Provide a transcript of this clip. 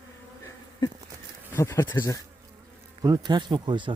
Kopartacak. Bunu ters mi koysak?